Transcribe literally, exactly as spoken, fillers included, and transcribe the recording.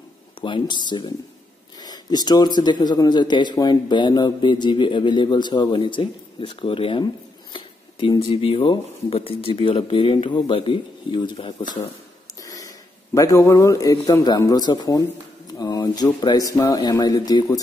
Point seven. Store चाहिँ देख्न सक्नुहुन्छ तेइस पोइन्ट बयानब्बे जिबी एभाइलेबल छ भने चाहिँ यसको ऱ्याम तीन जिबी हो, बत्तीस जिबी वाला भेरिएन्ट हो, बाँकी युज भएको छ। बाँकी ओभरअल एकदम राम्रो छ फोन, जो प्राइसमा एमआईले दिएको छ।